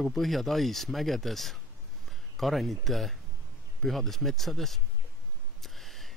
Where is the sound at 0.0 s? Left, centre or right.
Centre.